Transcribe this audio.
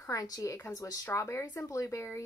Crunchie. It comes with strawberries and blueberries.